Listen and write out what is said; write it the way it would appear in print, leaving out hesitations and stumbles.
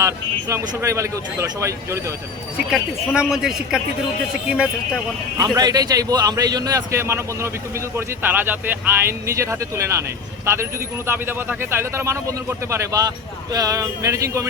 আর সুনামগঞ্জ সরকারি বালিকা উচ্চ বিদ্যালয় সবাই জড়িত হয়েছে। শিক্ষার্থী, সুনামগঞ্জের শিক্ষার্থীদের উদ্দেশ্যে কি মেসেজটা এখন? আমরা এটাই চাইবো, আমরা এই জন্যই আজকে মানববন্ধন ও বিক্ষোভ মিছিল করেছি, তারা যাতে আইন নিজের হাতে তুলে না নেয়। তাদের যদি কোনো দাবি দাবা থাকে তাহলে তারা মানববন্ধন করতে পারে বা ম্যানেজিং কমিটি।